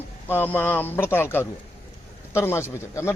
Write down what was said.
ഇവിടുത്തെ ആൾക്കാരും ഇത്ര നശിപ്പിച്ചു. എന്നിട്ട്.